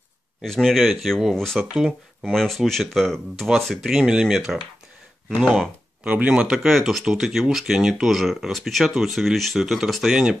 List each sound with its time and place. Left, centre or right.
0.4 s speech: centre
5.4 s speech: centre
6.0 s speech: right
6.4 s speech: centre